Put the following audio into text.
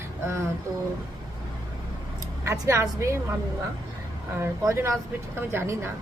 তো আজকে আসবে মামিমা, আর কজন আসবে ঠিক আমি জানি না।